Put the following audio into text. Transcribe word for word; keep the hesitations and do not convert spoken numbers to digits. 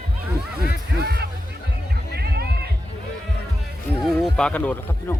โอ้โหปลากระโดดครับพี่น้อง